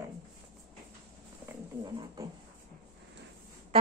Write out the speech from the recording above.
Ayan, tingnan natin.